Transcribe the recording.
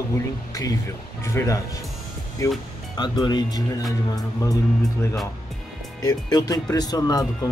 Bagulho incrível, de verdade. Eu adorei de verdade, mano. Um bagulho muito legal. Eu tô impressionado com